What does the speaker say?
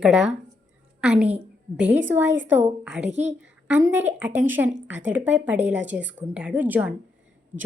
ఇక్కడ అని బేస్ వాయిస్తో అడిగి అందరి అటెన్షన్ అతడిపై పడేలా చేసుకుంటాడు జాన్.